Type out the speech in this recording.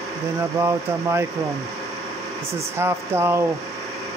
than about a micron. This is half thou.